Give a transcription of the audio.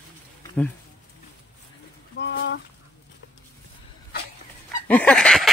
บ่